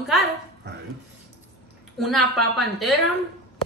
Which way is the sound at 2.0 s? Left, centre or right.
Centre.